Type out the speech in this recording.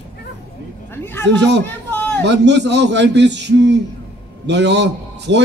Sicher, man muss auch ein bisschen, naja,